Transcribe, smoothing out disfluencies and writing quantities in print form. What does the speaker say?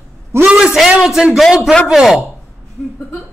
Lewis Hamilton, gold purple.